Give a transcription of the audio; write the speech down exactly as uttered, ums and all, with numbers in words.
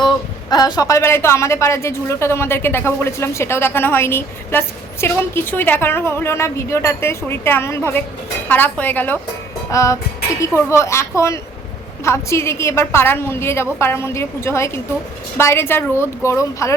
তো সকালবেলায় তো আমাদের পাড়ার যে ঝুলোটা তোমাদেরকে দেখাবো বলেছিলাম, সেটাও দেখানো হয়নি। প্লাস সেরকম কিছুই দেখানো হলো না ভিডিওটাতে, শরীরটা এমনভাবে খারাপ হয়ে গেল। তো কী করবো এখন, ভাবছি যে কি এবার পাড়ার মন্দিরে যাব, পাড়ার মন্দিরে পুজো হয়, কিন্তু বাইরে যা রোদ গরম ভালো।